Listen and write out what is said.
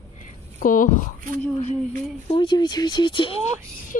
কো? ওই যে, ওই যে, ওই যে। ওই যে, ওই যে, ওই যে, ওই যে।